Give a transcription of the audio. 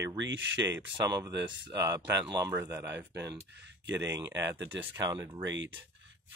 Reshape some of this bent lumber that I've been getting at the discounted rate.